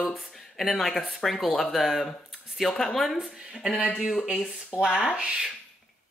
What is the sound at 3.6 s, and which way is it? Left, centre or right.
Speech, centre.